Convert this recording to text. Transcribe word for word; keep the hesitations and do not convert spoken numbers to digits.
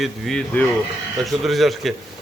Відео. Так що, друзяшки,